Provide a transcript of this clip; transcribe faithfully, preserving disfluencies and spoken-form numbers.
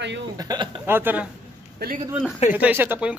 Kayo. Ah, tara. Talikod mo na kayo. Ito, iset up ko yung